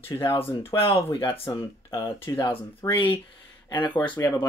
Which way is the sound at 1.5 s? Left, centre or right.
Left.